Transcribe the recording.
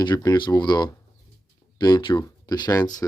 5 subów do 5000.